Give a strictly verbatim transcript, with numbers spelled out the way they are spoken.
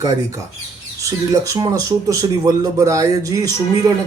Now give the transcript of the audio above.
કારિકા. Shri Lakshman સુત Shri વલ્લભરાયજી સુમિરણ.